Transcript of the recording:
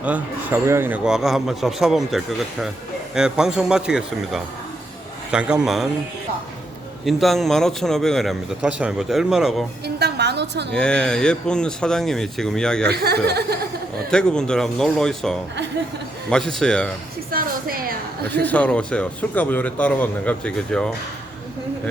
어? 샤브양이네. 와가 한번 잡사보면 될 것 같아. 예, 방송 마치겠습니다. 잠깐만. 인당 15,500원이랍니다. 다시 한번 보자. 얼마라고? 인당 15,500원. 예, 예쁜 사장님이 지금 이야기하셨어요. 대구 분들 한번 놀러 있어. 맛있어요. 식사로 오세요. 식사하러 오세요. 술값은 요래 따로 받는 갑자기 그죠?